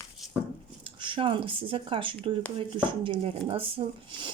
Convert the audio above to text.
Şu anda size karşı duygu ve düşünceleri nasıl?